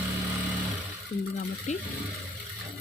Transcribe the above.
ఉంది కాబట్టి.